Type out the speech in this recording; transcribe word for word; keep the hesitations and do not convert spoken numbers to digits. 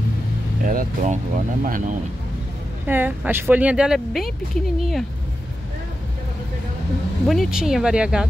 Era tronco, agora não é mais não, né? É, as folhinhas dela é bem pequenininha. Bonitinha, variegata.